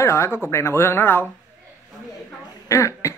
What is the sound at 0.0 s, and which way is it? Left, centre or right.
Speech, left.